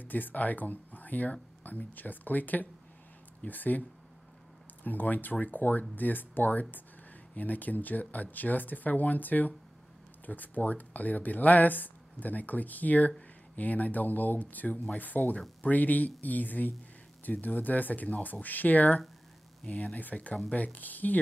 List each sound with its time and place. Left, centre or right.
0.0 s speech: left
4.8 s speech: left
19.6 s speech: centre
19.9 s speech: left